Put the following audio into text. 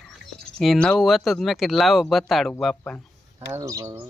એ નવું હતું તો મેં કીધું લાવો બતાડું બાપા. સારું.